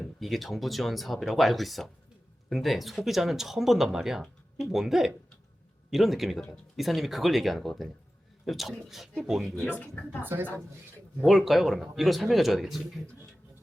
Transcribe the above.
이게 정부 지원 사업이라고 알고 있어. 근데 소비자는 처음 본단 말이야. 이게 뭔데? 이런 느낌이거든. 이사님이 그걸 얘기하는 거거든요. 이게 뭔데? 뭘까요, 그러면? 이걸 설명해 줘야 되겠지.